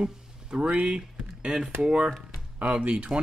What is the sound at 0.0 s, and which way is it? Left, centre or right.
Speech, right.